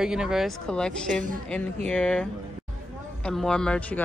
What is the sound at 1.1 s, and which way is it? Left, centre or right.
Speech, right.